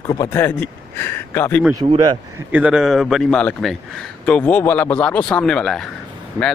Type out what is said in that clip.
आपको पता है जी, काफ़ी मशहूर है इधर बनी मालिक में। तो वो वाला बाज़ार वो सामने वाला है। मैं।